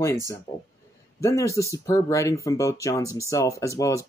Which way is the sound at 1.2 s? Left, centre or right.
Centre.